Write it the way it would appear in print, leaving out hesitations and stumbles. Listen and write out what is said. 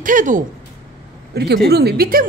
밑에도 이렇게 무름이 밑에.